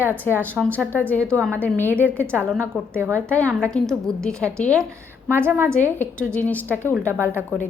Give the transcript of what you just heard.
আছে। আর সংসারটা যেহেতু আমাদের মেয়েদেরকে চালনা করতে হয়, তাই আমরা কিন্তু বুদ্ধি খাটিয়ে মাঝে মাঝে একটু জিনিসটাকে উল্টাপাল্টা করে।